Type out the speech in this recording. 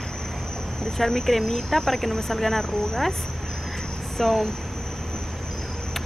De echar mi cremita para que no me salgan arrugas. So,